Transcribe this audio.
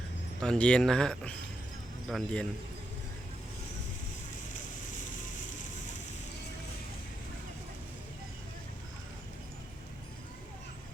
ตอนเย็นนะฮะ ตอนเย็น